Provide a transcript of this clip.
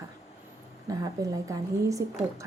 นะคะ เป็นรายการที่ 26 ค่ะ